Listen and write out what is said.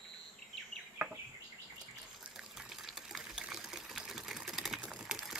(no speech)